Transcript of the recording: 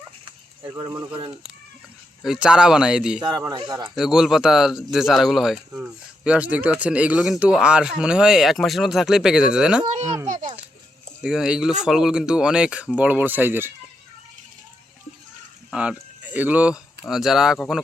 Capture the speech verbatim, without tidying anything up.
এরপরে মনে করেন ওই চারা বানায় এ দিয়ে, চারা বানায়, চারা। এই গোল পাতার যে চারাগুলো হয়। হুম। ভিউয়ার্স দেখতে পাচ্ছেন, এগুলো কিন্তু আর মনে হয় এক মাসের মধ্যে থাকলেই পেকে যেত, তাই না? দেখবেন এইগুলো ফলগুলো কিন্তু অনেক বড় বড় সাইজের। আর এগুলো আহ, যারা কখনো।